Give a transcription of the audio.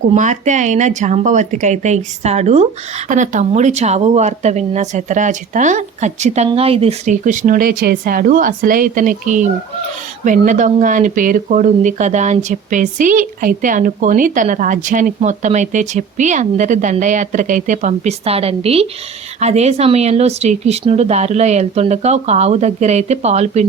కుమార్తె అయిన జాంబవతికైతే ఇస్తాడు. తన తమ్ముడి చావు వార్త విన్న శతరాజిత ఖచ్చితంగా ఇది శ్రీకృష్ణుడే చేశాడు, అసలే ఇతనికి వెన్న దొంగ అని పేరు కూడా ఉంది కదా అని చెప్పేసి అయితే అనుకొని తన రాజ్యానికి మొత్తం అయితే చెప్పి అందరి దండయాత్రకైతే పంపిస్తాడండి. అదే సమయంలో శ్రీకృష్ణుడు దారిలో వెళ్తుండగా ఒక ఆవు దగ్గర అయితే పాలు